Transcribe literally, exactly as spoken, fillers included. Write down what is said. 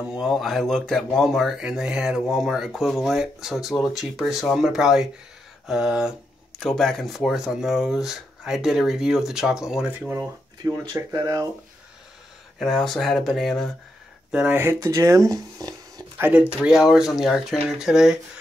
Well, I looked at Walmart and they had a Walmart equivalent, so it's a little cheaper. So I'm gonna probably uh, go back and forth on those. I did a review of the chocolate one if you wanna if you wanna check that out. And I also had a banana. Then I hit the gym. I did three hours on the A R C Trainer today.